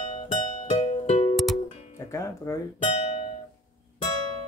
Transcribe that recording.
Acá, por ahí.